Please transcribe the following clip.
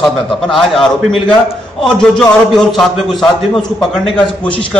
साथ में था, पर आज आरोपी मिल गया और जो जो आरोपी और साथ में कोई साथ दिए उसको पकड़ने का कोशिश कर।